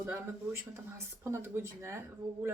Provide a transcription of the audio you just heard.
My byłyśmy tam chyba z ponad godzinę. W ogóle.